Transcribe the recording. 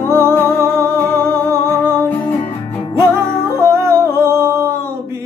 Oh.